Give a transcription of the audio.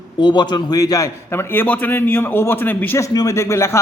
ও বচন হয়ে যায়। তার মানে এ বচনের নিয়ম, ও বচনের বিশেষ নিয়মে দেখবে লেখা।